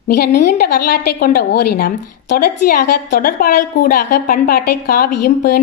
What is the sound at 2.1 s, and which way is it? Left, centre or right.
Speech, left.